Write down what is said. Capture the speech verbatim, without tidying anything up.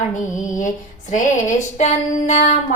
ಶ್ರೇಷ್ಠನ್ನ.